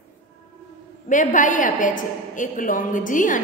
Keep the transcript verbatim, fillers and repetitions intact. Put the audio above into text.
બે ભાઈ આપ્યા છે, એક લોંગજી.